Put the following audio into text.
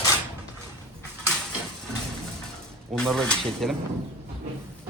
Onları da bir çekelim.